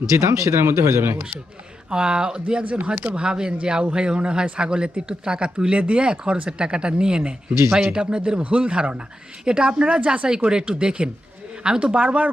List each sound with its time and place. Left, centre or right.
0.5 s a man's voice: right
1.9 s speech: right
2.8 s speech: right
3.2 s speech: right
7.7 s speech: centre
7.9 s speech: right